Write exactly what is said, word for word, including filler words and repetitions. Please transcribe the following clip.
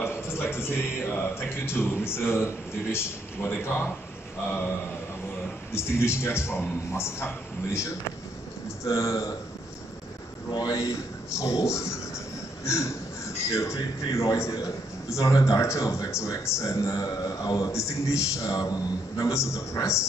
I'd just like to say uh, thank you to Mister Devesh Wadekar, uh, our distinguished guest from Mastercard Malaysia, Mister Roy Ho. We have three, three Roys here. Mister Roy, Director of X O X, and uh, our distinguished um, members of the press.